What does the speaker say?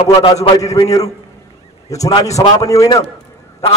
बुवा दाजुभाइ दिदीबहिनीहरू, यो चुनावी सभा पनि होइन।